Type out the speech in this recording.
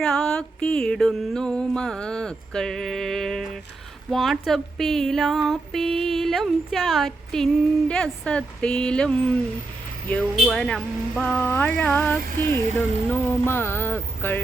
പാഴാക്കിയിടുന്നു മക്കൾ. വാട്സപ്പിലാപ്പിലും ചാറ്റിന്റെ സത്തിലും യൗവനം പാഴാക്കിയിടുന്നു മക്കൾ.